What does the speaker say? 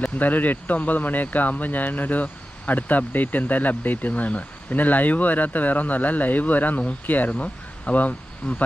എന്തായാലും ഒരു 8-9 മണിയൊക്കെ ആകുമ്പോൾ ഞാനൊരു അടുത്ത അപ്ഡേറ്റ് എന്തായാലും അപ്ഡേറ്റ് ചെയ്യുന്നതാണ്. പിന്നെ ലൈവ് വരാത്ത വേറെ ഒന്നുമല്ല, ലൈവ് വരാൻ നോക്കിയായിരുന്നു. അപ്പം.